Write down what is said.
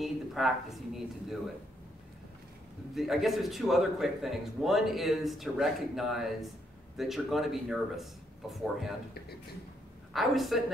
Need the practice, you need to do it. I guess there's two other quick things. One is to recognize that you're going to be nervous beforehand. I was sitting